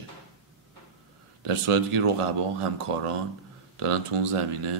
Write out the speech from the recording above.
در صورتی که رقبا، همکاران دارن تو اون زمینه.